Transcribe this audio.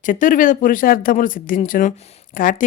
చతుర్విధ పురుషార్థములు సిద్ధించును. కార్తీక.